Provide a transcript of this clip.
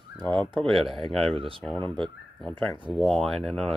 I probably had a hangover this morning, but I drank wine and then I